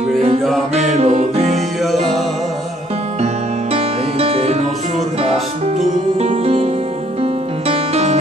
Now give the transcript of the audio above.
Bella melodía en que no surjas tú.